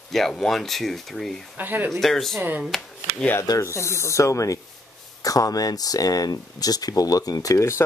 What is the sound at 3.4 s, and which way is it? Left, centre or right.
Speech, left.